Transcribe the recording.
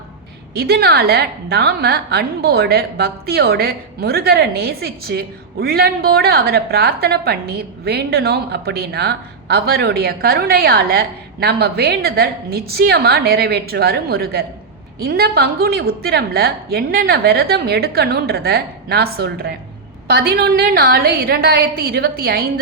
இதனால நாம அன்போடு பக்தியோடு முருகரை நேசிச்சு உள்ளன்போடு அவரை பிரார்த்தனை பண்ணி வேண்டணும் அப்படின்னா அவருடைய கருணையால நம்ம வேண்டுதல் நிச்சயமா நிறைவேற்றுவாரு முருகர். இந்த பங்குனி உத்திரம்ல என்னென்ன விரதம் எடுக்கணுன்றத நான் சொல்றேன். 11/4/2025.